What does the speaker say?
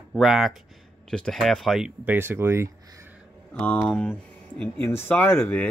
rack, just a half height basically. And inside of it,